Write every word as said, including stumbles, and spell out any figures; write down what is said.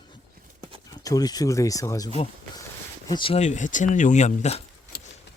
조립식으로 되어 있어 가지고 해체가, 해체는 용이합니다.